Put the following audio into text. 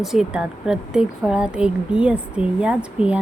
येतात. प्रत्येक फळात एक बी असते. याच बिया.